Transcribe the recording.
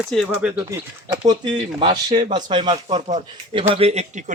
এভাবে যদি প্রতি মাসে বা 6 মাস পর পর এভাবে একটি করে।